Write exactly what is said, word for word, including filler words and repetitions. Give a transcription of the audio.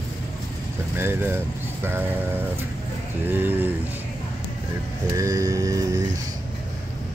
Tomato stuff, cheese, peas.